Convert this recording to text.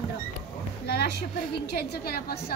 La lascia per Vincenzo che la passa.